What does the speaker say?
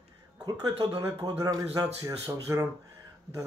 Koliko je to daleko od realizacije, s obzirom da